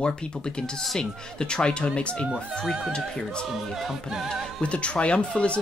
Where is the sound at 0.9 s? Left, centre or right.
Left.